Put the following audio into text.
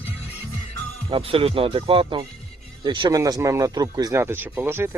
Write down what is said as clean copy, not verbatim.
Абсолютно адекватно. Якщо ми нажмемо на трубку "зняти чи положити",